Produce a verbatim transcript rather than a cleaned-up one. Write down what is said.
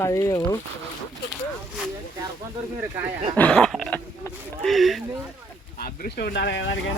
అయ్యో. అదృష్టం ఉండాలి. ఎవరికైనా.